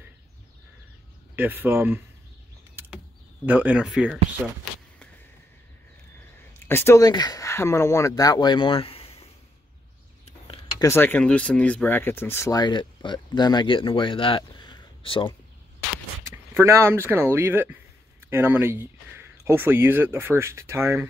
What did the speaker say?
If they'll interfere. So I still think I'm going to want it that way more. Guess I can loosen these brackets and slide it, but then I get in the way of that. So for now, I'm just going to leave it, and I'm going to hopefully use it the first time.